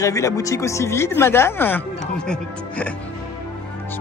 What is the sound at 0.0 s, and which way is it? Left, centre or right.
Speech, centre.